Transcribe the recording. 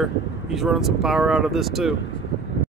He's running some power out of this too.